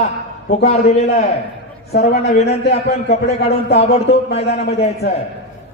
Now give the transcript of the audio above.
पुकार दिलेला आहे. सर्वांना विनंती, आपण कपडे काढून ताबडतोब मैदानामध्ये यायचं आहे.